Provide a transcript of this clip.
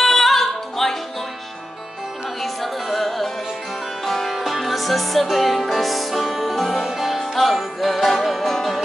Alto, mais longe e mais além, mas a saber que sou alguém.